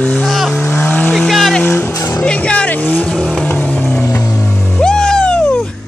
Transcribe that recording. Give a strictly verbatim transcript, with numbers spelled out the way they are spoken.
Oh, he got it! He got it! Woo!